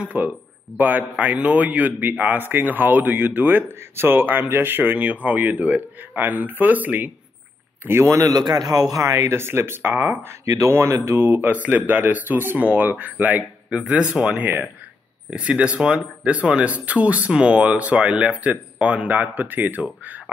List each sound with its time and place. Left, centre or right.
0.0 s speech: right
7.8 s a man's voice: right
8.1 s a man's voice: right
10.4 s speech: right
10.7 s speech: right; by 14.1 s centre
14.4 s speech: right
15.2 s speech: centre